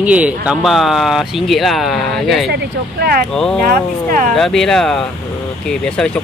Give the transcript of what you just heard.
Tambah RM1 lah kan. Biasa ada coklat. Oh, dah habis dah. Dah habis dah. Okey, biasa ada.